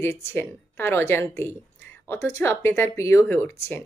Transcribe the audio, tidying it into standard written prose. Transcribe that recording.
দিচ্ছেন তার অজান্তেই, অথচ আপনি তার প্রিয় হয়ে উঠছেন।